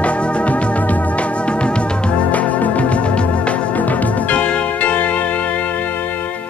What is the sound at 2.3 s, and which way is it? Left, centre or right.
Music, left.